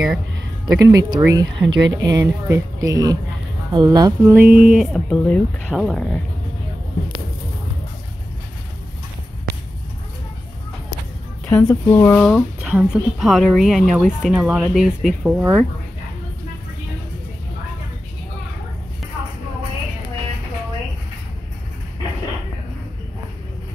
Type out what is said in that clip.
They're going to be $350. A lovely blue color. Tons of floral, tons of the pottery. I know we've seen a lot of these before.